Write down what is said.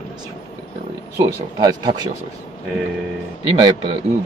んですよ。そうですよ。タクシーはそうです。今やっぱウー。